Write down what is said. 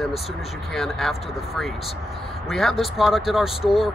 Them as soon as you can after the freeze. We have this product at our store.